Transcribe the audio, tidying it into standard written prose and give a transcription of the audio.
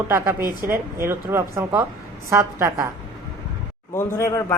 টাকা পেয়েছিলেন? এর উত্তর হবে অপশান ক, 7 টাকা। বন্ধুরা, এবার।